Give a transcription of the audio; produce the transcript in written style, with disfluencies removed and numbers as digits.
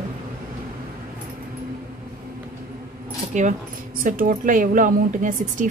ஓகேவா? ஸோ டோட்டலாக எவ்வளோ அமௌண்ட்டுங்க? சிக்ஸ்டி.